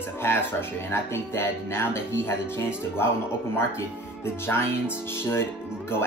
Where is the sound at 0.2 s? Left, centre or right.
Left.